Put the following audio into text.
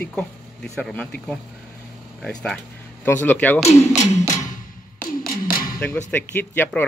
Dice romántico. Ahí está. Entonces lo que hago, tengo este kit ya programado.